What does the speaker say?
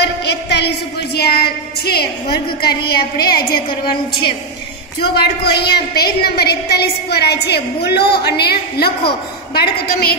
41 ઉપર જે આ છે વર્ગ કાર્ય આપણે આજે કરવાનું છે. જો બાળકો, અહીંયા પેજ નંબર 41 પર આ છે બોલો અને લખો. બાળકો, તમે